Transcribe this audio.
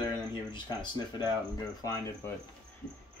There, and then he would just kind of sniff it out and go find it. But